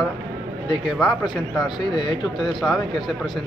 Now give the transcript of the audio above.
De que va a presentarse, y de hecho ustedes saben que se presentó.